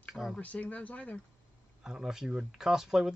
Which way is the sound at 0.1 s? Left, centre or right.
Centre.